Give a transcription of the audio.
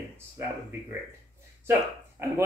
That would be great. So I'm going.